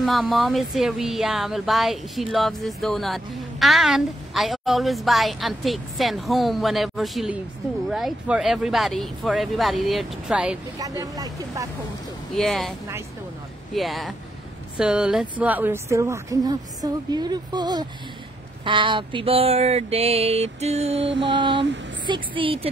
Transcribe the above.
My mom is here. We will buy. She loves this donut, and I always buy and take send home whenever she leaves too, right? For everybody there to try it. Because them like it back home too. Yeah. Nice donut. Yeah. So let's walk. We're still walking up. So beautiful. Happy birthday to Mom. 60 today.